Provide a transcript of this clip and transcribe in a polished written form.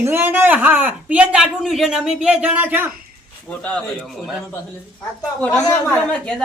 એને હા પિયન દાટુનું છે ને અમે બે જણા છે. ગોટાળો કર્યો મોંમાં. આ તો અમારે. ઘેર.